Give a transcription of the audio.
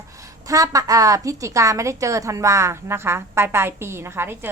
ถ้าพฤศจิกาไม่ได้เจอธันวานะคะ ปลายปลายปีนะคะ ได้เจอ